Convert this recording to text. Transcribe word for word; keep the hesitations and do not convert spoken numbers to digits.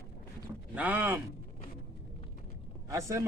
Naam, asema.